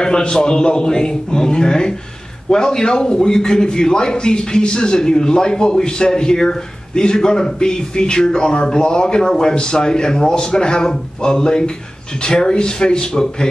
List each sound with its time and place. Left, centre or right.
0.0 s a man's voice: left